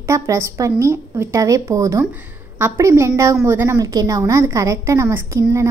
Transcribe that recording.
லைட்டாக ப்ரெஸ் பண்ணி விட்டாவே போதும். அப்படி பிளெண்ட் ஆகும்போது நம்மளுக்கு என்ன ஆகும்னா அது கரெக்டாக நம்ம ஸ்கின்ல.